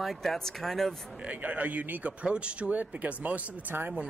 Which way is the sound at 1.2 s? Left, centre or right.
Right.